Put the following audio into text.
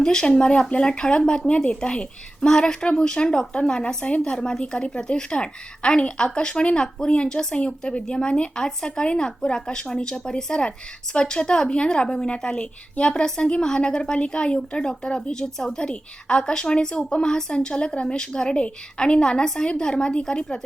शेनमारे आपल्याला ठळक बातम्या देत आहे. महाराष्ट्र भूषण डॉक्टर नानासाहेब धर्माधिकारी प्रतिष्ठान आणि आकाशवाणी नागपूर यांच्या संयुक्त विद्यमाने आज सकाळी नागपूर आकाशवाणीच्या परिसरात स्वच्छता अभियान राबविण्यात आले. याप्रसंगी महानगरपालिका आयुक्त डॉक्टर अभिजित चौधरी, आकाशवाणीचे उपमहासंचालक रमेश घरडे आणि नानासाहेब धर्माधिकारी.